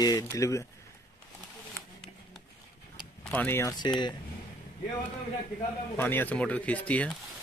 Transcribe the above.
ये डिलीवरी पानी यहाँ से मोटर खींचती है।